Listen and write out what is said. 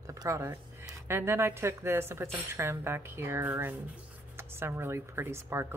the product. And then I took this and put some trim back here and some really pretty sparkly.